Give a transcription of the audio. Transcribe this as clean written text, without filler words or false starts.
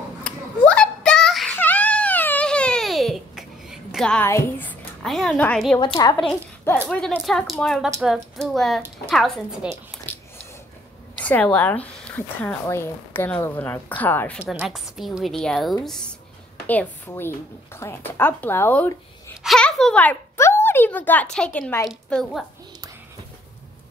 What the heck? Guys, I have no idea what's happening, but we're gonna talk more about the Fuwa house in today. So, we're currently gonna live in our car for the next few videos, if we plan to upload. Half of our food even got taken by Fuwa.